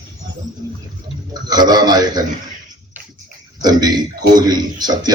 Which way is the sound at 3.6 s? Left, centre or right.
Centre.